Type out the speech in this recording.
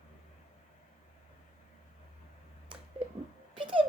Bir de.